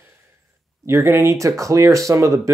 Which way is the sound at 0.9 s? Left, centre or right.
Right.